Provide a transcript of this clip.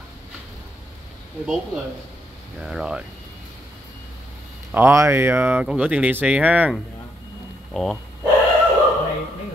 Đây 4 người. Dạ rồi. Rồi, con gửi tiền lì xì ha. Ủa?